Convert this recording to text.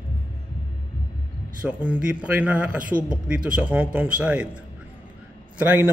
So kung hindi pa kayo nakakasubok dito sa Hong Kong side, try na.